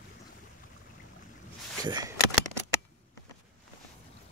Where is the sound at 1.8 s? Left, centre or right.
Centre.